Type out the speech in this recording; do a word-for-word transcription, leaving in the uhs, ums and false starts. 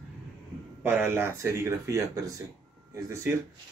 Para la serigrafía per se. Es decir,